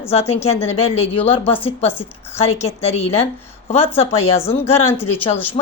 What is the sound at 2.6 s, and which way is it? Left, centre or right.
A woman's voice, left.